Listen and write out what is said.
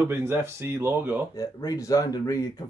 Nubbins FC logo. Yeah, redesigned and reconfigured.